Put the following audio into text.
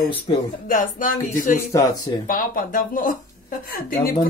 Успел. Да, с нами еще и папа давно. Ты не